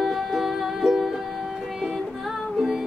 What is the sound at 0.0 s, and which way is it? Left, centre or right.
Music, centre.